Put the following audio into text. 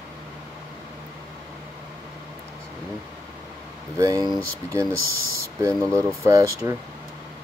See? The vanes begin to spin a little faster.